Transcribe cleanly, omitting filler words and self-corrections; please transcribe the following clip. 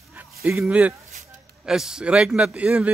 Irgendwie, es regnet irgendwie.